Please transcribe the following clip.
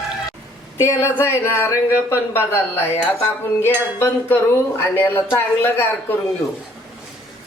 तेलाचा आहे ना रंग पण बदललाय. आता आपण गॅस बंद करू आणि याला चांगलं गार करून घेऊ.